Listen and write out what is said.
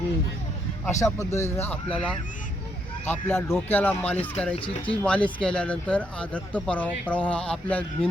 अशा पद्धतीने आपल्याला आपल्या डोक्याला मालिश करायची. ती मालिश केल्यानंतर रक्तप्रवाह आपल्या.